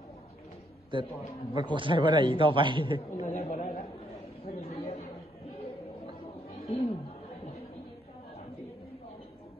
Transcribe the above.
แต่มันคงใส่บ่ได้อีกต่อไป มันได้บ่ได้แล้ว